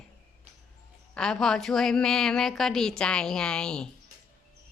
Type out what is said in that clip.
พอช่วยแม่แม่ก็ดีใจไง